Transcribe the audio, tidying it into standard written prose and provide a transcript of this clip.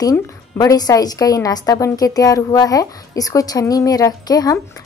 3 बड़े साइज का ये नाश्ता बन के तैयार हुआ है। इसको छन्नी में रख के हम